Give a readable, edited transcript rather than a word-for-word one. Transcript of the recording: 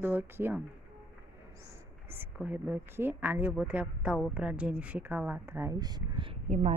Aqui, ó. Esse corredor aqui. Ali eu botei a taula pra Jenny ficar lá atrás. E mais.